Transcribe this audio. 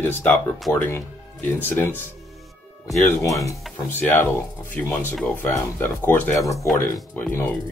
Just stopped reporting the incidents. Here's one from Seattle a few months ago, fam, that of course they haven't reported, but you know,